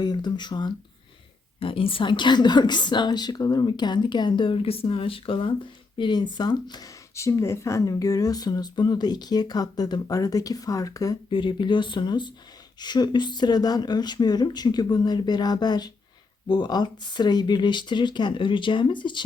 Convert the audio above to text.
Bayıldım şu an. Ya insan kendi örgüsüne aşık olur mu? Kendi kendi örgüsüne aşık olan bir insan. Şimdi efendim görüyorsunuz, bunu da ikiye katladım. Aradaki farkı görebiliyorsunuz. Şu üst sıradan ölçmüyorum çünkü bunları beraber bu alt sırayı birleştirirken öreceğimiz için.